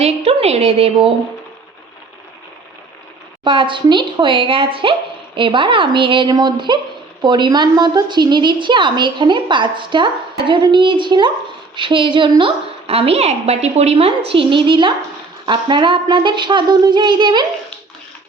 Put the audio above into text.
একটু নেড়ে দেব। 5 মিনিট হয়ে গেছে। এবার আমি এর মধ্যে পরিমাণ মতো চিনি দিচ্ছি। আমি এখানে 5টা গাজর নিয়েছিলাম, সেই জন্য আমি 1 বাটি পরিমাণ চিনি দিলাম। আপনারা আপনাদের স্বাদ অনুযায়ী দেবেন।